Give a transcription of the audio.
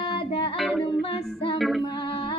Daan ng masama.